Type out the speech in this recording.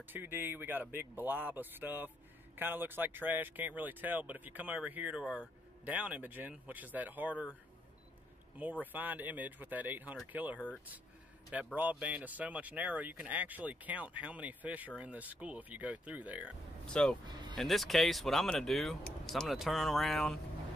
2D, we got a big blob of stuff. Kind of looks like trash, can't really tell, but if you come over here to our down imaging, which is that harder, more refined image with that 800 kilohertz, that broadband is so much narrower you can actually count how many fish are in this school if you go through there. So in this case, what I'm going to do is I'm going to turn around.